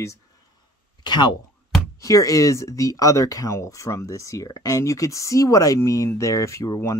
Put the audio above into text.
Cowl. Here is the other cowl from this year, and you could see what I mean there if you were wondering.